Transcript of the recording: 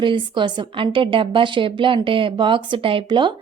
Frills కోసం, అంటే డబ్బా షేప్లో, అంటే బాక్స్ టైప్లో.